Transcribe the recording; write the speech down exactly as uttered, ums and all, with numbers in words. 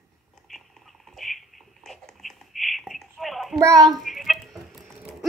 Bro.